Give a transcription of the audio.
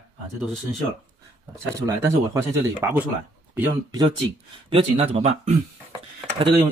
啊，这都是生锈了，拆出来，但是我发现这里拔不出来，比较紧，比较紧，那怎么办？它这个用。